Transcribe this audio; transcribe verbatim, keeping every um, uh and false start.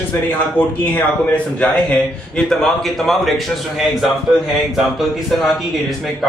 मैंने यहाँ कोट किए हैं, आपको मैंने समझाए हैं। ये तमाम के तमाम रिएक्शंस जो हैं एग्जांपल हैं। एग्जांपल किस तरह की कि जिसमें।